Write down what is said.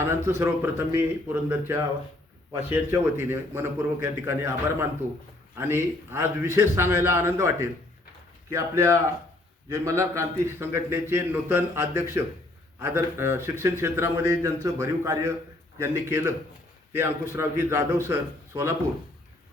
नानांचं सर्वप्रथम मी पुरंदरच्या वासियांच्या वतीने मनपूर्वक या ठिकाणी आभार मानतो. आणि आज विशेष सांगायला आनंद वाटेल की आपल्या जय मल्हार क्रांती संघटनेचे नूतन अध्यक्ष, शिक्षण क्षेत्रामध्ये ज्यांचं भरीव कार्य ज्यांनी केलं ते अंकुशरावजी जाधव सर, सोलापूर.